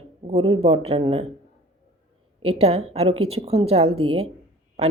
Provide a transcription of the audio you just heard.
গরুর বট রান্না। এটা আরও কিছুক্ষণ জাল দিয়ে।